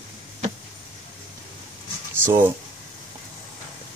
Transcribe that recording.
So.